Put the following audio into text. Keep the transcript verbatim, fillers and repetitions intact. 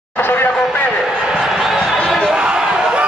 Σε διακοπή.